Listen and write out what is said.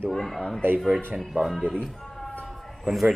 Doon ang divergent boundary. Convergent.